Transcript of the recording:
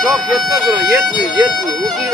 Yok yetmez ona, yetmiyor, yetmiyor. O bir